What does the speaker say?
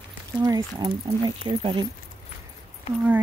Don't worry, Sam. I'm right here, buddy. Don't worry.